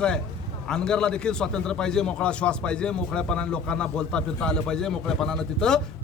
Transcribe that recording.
आहे. अनगरला देखील स्वातंत्र्य पाहिजे, मोकळा श्वास पाहिजे, मोकळ्यापणाने लोकांना बोलता फिरता आलं पाहिजे, मोकळ्यापणानं तिथं.